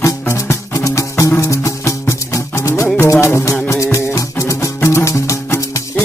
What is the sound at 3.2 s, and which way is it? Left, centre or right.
Music, left.